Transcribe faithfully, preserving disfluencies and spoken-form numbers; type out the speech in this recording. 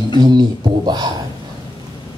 Ini perubahan.